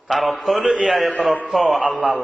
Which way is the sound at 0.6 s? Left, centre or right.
Centre.